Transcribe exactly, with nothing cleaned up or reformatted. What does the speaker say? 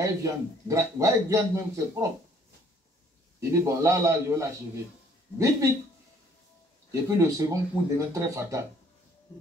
Viande. Voyez, viande même, c'est propre. Il dit, bon, là, là, je vais l'achever. Vite, vite. Et puis le second coup devient très fatal.